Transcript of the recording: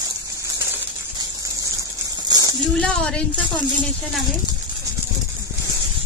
ब्लूला ऑरेंजचं combination आहे.